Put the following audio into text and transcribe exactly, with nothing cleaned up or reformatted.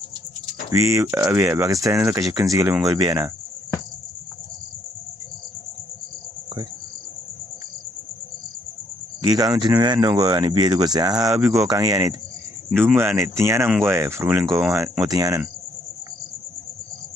Wi abe Pakistan ka shipkin zigale mongol biyana. Gi kang tinu yan dongo ani biye go se aha bi go kang yani dum ani tinyana ngoye formulin ko ngo tinyanan.